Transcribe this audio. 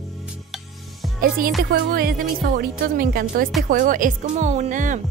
El siguiente juego es de mis favoritos, me encantó este juego, es como una